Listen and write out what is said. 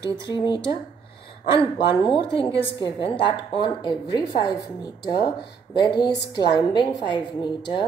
53 meter. And one more thing is given that on every 5 meter, when he is climbing 5 meter,